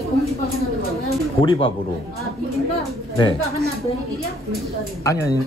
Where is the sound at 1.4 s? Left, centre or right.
Centre.